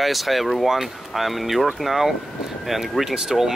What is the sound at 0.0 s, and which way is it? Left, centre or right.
Speech, centre.